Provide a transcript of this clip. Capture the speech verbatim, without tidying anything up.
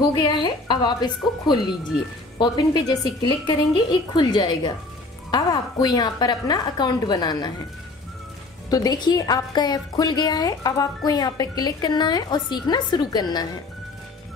हो गया है। अब आप इसको खोल लीजिए। ओपन पे जैसे क्लिक करेंगे ये खुल जाएगा। अब आपको यहाँ पर अपना अकाउंट बनाना है। तो देखिए आपका ऐप खुल गया है। अब आपको यहाँ पर क्लिक करना है और सीखना शुरू करना है।